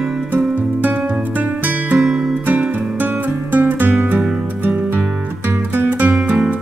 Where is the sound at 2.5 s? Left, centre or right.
Right.